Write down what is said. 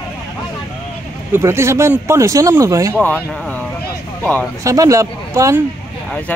Berarti sampean pon isih 6 lho, Pak ya? Pon, heeh. Pon. Sampean 8. Saya.